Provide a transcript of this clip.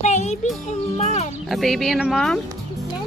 Baby and mom. A baby and a mom?